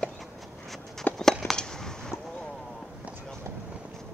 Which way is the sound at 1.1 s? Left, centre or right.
Left.